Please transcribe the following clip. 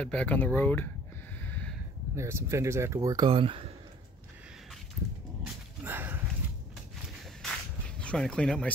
Back on the road. There are some fenders I have to work on. Trying to clean up my